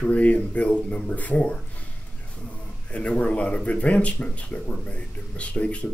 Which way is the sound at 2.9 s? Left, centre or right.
Centre.